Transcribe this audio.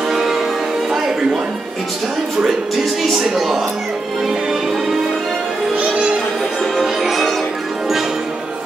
Hi everyone, it's time for a Disney sing-along.